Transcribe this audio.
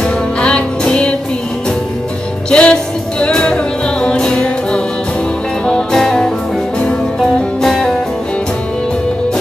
I can't be just a girl on your arm.